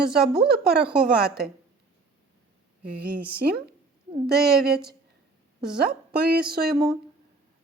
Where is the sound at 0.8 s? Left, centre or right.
Centre.